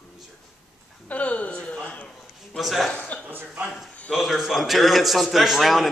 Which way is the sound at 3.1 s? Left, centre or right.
Left.